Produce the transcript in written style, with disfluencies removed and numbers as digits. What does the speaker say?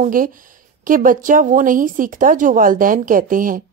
होंगे कि बच्चा वो नहीं सीखता जो वालदैन कहते हैं।